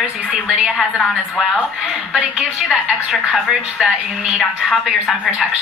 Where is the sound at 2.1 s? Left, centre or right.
Right.